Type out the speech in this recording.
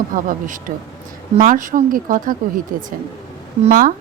ভাবাবিষ্ট। মার সঙ্গে কথা কহিতেছেন। মা।